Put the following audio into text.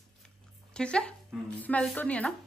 ठीक है, स्मेल तो नहीं है ना?